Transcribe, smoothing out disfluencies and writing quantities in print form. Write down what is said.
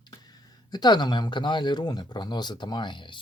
Вітаю на моєму каналі Руни, прогнози та магія.